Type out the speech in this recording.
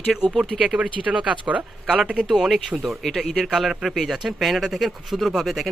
এটার উপর থেকে একেবারে ছিটানো কাজ করা, কালারটা কিন্তু অনেক সুন্দর। এটা ঈদের কালার আপনারা পেয়ে যাচ্ছেন। প্যানেলটা দেখেন খুব সুন্দরভাবে দেখেন।